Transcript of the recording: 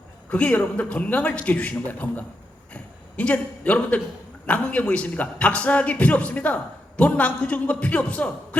그게 여러분들 건강을 지켜주시는 거야, 건강. 이제 여러분들 남은 게 뭐 있습니까? 박사학위 필요 없습니다. 돈 많고 적은 거 필요 없어.